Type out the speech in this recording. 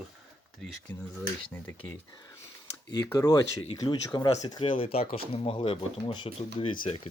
Трішки незвичний такий. І коротше, і ключиком раз відкрили, і також не могли, бо тому що тут дивіться, як.